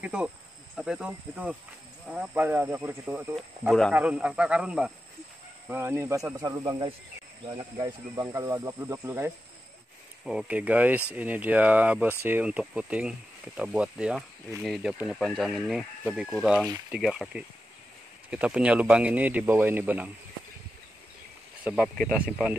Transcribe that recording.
Itu apa itu? Itu apa ya dia korek itu? Itu kuburan. Harta karun, harta karun bah. Nah, ini besar-besar lubang, guys. Banyak, guys, lubang kalau 20-20, guys. Okey guys, ini dia besi untuk puting. Kita buat dia. Ini dia punya panjang ini lebih kurang 3 kaki. Kita punya lubang ini di bawah ini benang. Sebab kita simpan di